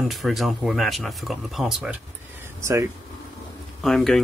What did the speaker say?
And for example, imagine I've forgotten the password. So I'm going